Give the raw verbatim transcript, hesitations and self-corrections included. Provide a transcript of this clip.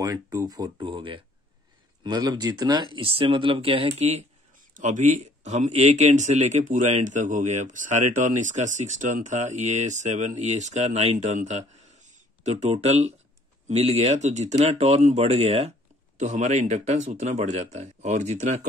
Point two four to हो गया। मतलब जितना इससे मतलब क्या है कि अभी हम एक एंड से लेके पूरा एंड तक हो गया, सारे टर्न इसका सिक्स टर्न था, ये सेवन, ये इसका नाइन टर्न था, तो टोटल मिल गया। तो जितना टर्न बढ़ गया तो हमारा इंडक्टेंस उतना बढ़ जाता है, और जितना।